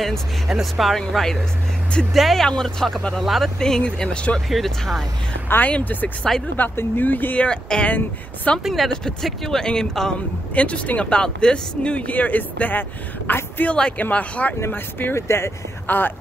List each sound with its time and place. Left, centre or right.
0.5 s speech: centre
2.4 s speech: centre
3.5 s speech: centre
4.5 s speech: centre
5.6 s speech: left
7.3 s speech: left
8.6 s speech: centre
10.5 s speech: left
12.1 s speech: left
13.7 s speech: centre
14.7 s speech: left
15.1 s speech: left
15.9 s speech: left